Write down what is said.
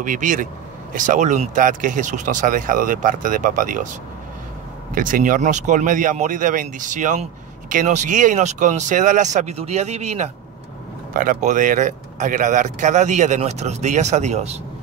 Vivir esa voluntad que Jesús nos ha dejado de parte de Papá Dios. Que el Señor nos colme de amor y de bendición, y que nos guíe y nos conceda la sabiduría divina para poder agradar cada día de nuestros días a Dios.